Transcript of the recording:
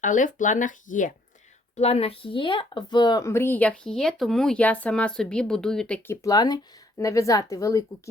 Але в планах є. В планах є, в мріях є, тому я сама собі будую такі плани нав'язати велику